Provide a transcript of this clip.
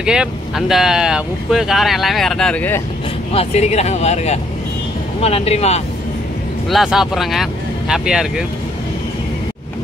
இருக்கு. அந்த உப்பு காரம் எல்லாமே கரெக்டாக இருக்குது. அம்மா சிரிக்கிறாங்க பாருங்க. ரொம்ப நன்றிம்மா. ஃபுல்லாக சாப்பிட்றேங்க, ஹாப்பியாக இருக்குது.